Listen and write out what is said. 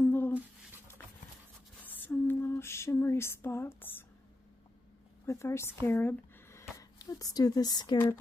Some little shimmery spots with our scarab. Let's do this scarab.